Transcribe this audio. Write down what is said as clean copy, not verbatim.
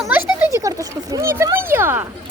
Можете тоді картошку фрі? Ні, це моя.